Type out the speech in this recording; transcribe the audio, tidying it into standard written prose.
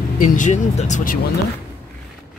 Engine, that's what you want to know.